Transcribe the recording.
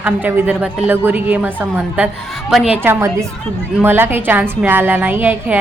आमच्या विदर्भात लगोरी गेम असं म्हणतात, पण याच्यामध्ये मला काही चान्स मिळाला नाही आहे.